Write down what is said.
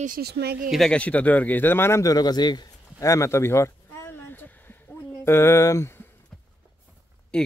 Is megér. Idegesít a dörgés, de már nem dörög az ég. Elment a vihar. Elment, csak úgy néz.